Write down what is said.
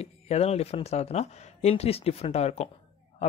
எதனால் டிஃப்ரென்ஸ் ஆகுதுன்னா என்ட்ரிஸ் டிஃப்ரெண்ட்டாக இருக்கும்.